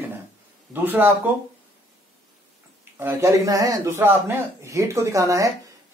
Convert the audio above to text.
लिखना है। दूसरा आपको क्या लिखना है, दूसरा आपने हीट को दिखाना है।